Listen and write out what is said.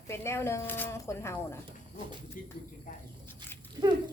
เป็นแนวหนึ่งคนเฮานะ